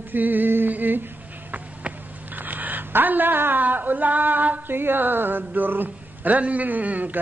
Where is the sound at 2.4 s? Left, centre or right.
Right.